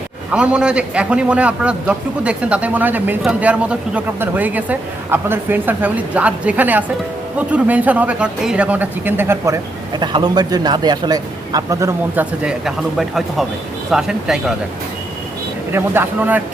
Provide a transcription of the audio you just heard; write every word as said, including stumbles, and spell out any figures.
আমার মনে হয় যে এখনই মনে হয় আপনারা যতটুকু দেখছেন তাতে মনে হয় যে মেনশন দেওয়ার মতো সুযোগ আপনাদের হয়ে গেছে। আপনাদের friends and family যার যেখানে আছে প্রচুর মেনশন হবে, কারণ এইরকম একটা চিকেন দেখার পরে একটা হালুম বাইট যদি না দেয়, আসলে আপনাদেরও মন চাচ্ছে যে একটা হালুম বাইট হয়তো হবে। তো আসেন ট্রাই করা যাক। এটার মধ্যে আসলে ওনার।